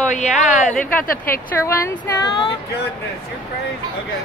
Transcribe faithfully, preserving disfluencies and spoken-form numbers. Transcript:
Oh yeah, they've got the picture ones now. Oh my goodness, you're crazy. Okay.